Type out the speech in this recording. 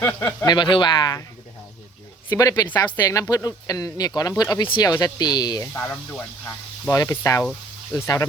แม่นบ่เธอว่า จะไปหาเห็ดอยู่ สิบ่ได้เป็นสาวแสงลำเพิ่น อันนี้ก่อนลำเพิ่นออฟฟิเชียลซะติ สาวลำดวนค่ะ บ่จะเป็นสาว เออ สาวล